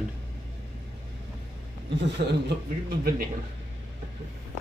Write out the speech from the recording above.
Look at the banana.